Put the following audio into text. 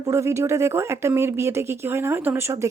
পুরো ভিডিওটা দেখো, একটা মেয়ের বিয়েতে কী কী হয় না হয় তোমরা সব।